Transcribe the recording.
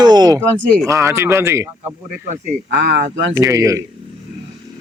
Tuan Si. Ah, Chin Tuan Si. Kampung dia Tuan Si. Ah, Tuan Si. Ya.